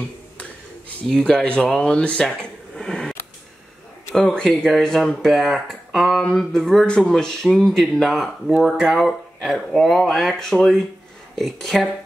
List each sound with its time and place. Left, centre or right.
1.0 s speech: centre
4.4 s speech: centre